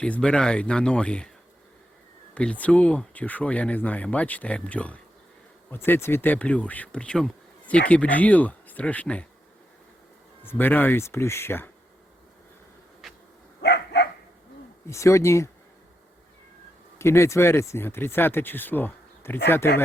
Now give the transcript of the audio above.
І збирають на ноги пильцу чи що, я не знаю. Бачите, як бджоли. Оце цвіте плющ. Причому стільки бджіл страшне. Збирають з плюща. І сьогодні кінець вересня, 30 число, 30 вересня.